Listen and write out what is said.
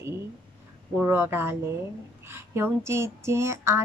ကိုယ်တော်ကလည်း ယုံကြည်ခြင်းအား